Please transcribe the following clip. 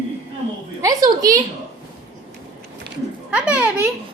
Hey, Suki. Hi, baby.